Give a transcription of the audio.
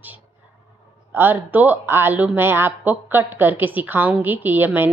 और 2 आलू मैं आपको कट करके सिखाऊंगी कि ये मैंने।